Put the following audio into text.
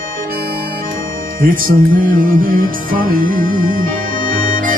It's a little bit funny.